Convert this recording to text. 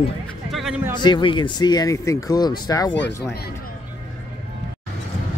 See if we can see anything cool in Star Wars land.